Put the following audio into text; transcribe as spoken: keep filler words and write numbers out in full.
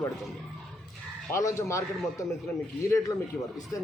పడుతుంది. పాల్వంచ మార్కెట్ మొత్తం ఎత్తిన మీకు ఈ రేట్లో మీకు ఇవ్వరు. ఇస్తే.